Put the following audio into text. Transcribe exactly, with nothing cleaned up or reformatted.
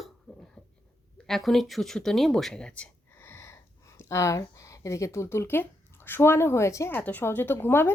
এখনই ছুঁচুতো নিয়ে বসে গেছে। আর এদিকে তুলতুলকে শোয়ানো হয়েছে, এত সহজে তো ঘুমাবে।